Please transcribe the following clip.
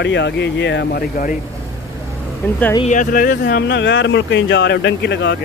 गाड़ी आ गई, ये है हमारी गाड़ी। इंतहाई ऐसा लगता है जैसे हम ना गैर मुल्क कहीं जा रहे हो डंकी लगा के।